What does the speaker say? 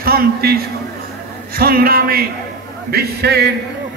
শান্তি সংগ্রামে বিশ্বের।